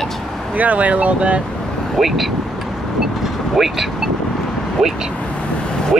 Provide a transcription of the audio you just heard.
We gotta wait a little bit. Wait. Wait. Wait. Wait.